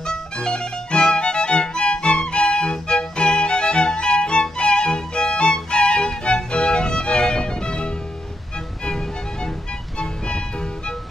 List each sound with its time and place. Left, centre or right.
0.0 s music: left